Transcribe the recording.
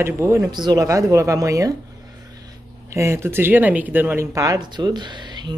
De boa, não precisou lavar, eu vou lavar amanhã. É, tudo esse dia, né? Meio que dando uma limpada e tudo.